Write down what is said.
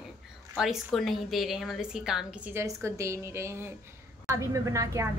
और इसको नहीं दे रहे हैं, मतलब इसकी काम की चीज़ और इसको दे नहीं रहे हैं। अभी मैं बना के आ।